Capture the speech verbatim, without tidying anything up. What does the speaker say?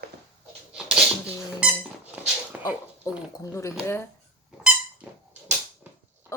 공놀이. 어, 어, 공놀이 해.